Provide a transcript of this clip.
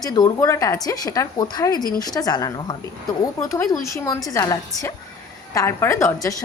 যে দোরগোড়াটা আছে সেটার কোথায় জিনিসটা জ্বালানো হবে। তো ও প্রথমে তুলসী মঞ্চে জ্বালাচ্ছে, তারপরে দরজার।